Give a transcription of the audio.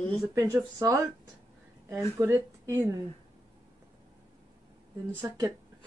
Just a pinch of salt and put it in. Then you suck it.